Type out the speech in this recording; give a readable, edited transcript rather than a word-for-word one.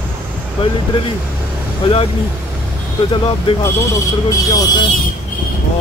भाई, लिटरली मजाक नहीं। तो चलो अब दिखाता हूँ डॉक्टर को क्या होता है।